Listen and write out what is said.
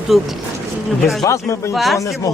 Без вас ми б нічого не змогли.